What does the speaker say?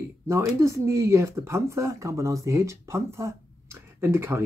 Now, interestingly, you have the Panther, can't pronounce the H, Panther, and the Curry.